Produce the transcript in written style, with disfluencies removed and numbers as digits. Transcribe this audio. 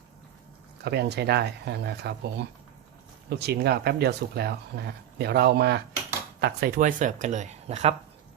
ก็เป็นอันใช้ได้นะครับผม ลูกชิ้นก็แป๊บเดียวสุกแล้วนะฮะเดี๋ยวเรามา ตักใส่ถ้วยเสิร์ฟกันเลยนะครับ